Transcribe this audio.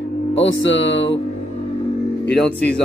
Also, you don't see